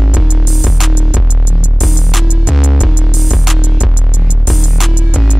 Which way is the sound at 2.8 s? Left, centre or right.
Right.